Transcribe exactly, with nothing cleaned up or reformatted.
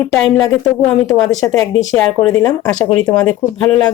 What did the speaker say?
Time লাগে, তবু আমি তোমাদের সাথে একদিন শেয়ার করে দিলাম। আশা করি তোমাদের খুব ভালো লাগবে।